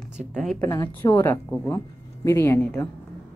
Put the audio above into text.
ಚಿಟ್ಟ ಇಪ್ಪ ನಂಗೆ ಚೋರು ಹಾಕುಗು ಬಿರಿಯಾನಿದು.